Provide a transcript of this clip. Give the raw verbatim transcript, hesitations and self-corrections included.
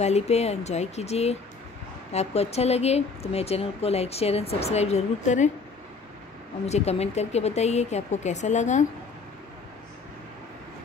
दिवाली पे एंजॉय कीजिए। आपको अच्छा लगे तो मेरे चैनल को like, share and subscribe ज़रूर करें और मुझे कमेंट करके बताइए कि आपको कैसा लगा।